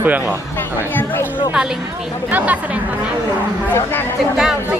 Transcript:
ฟืองเหรออะไร ตาลิงปิงเริ่มการแสดงตอนไหน 19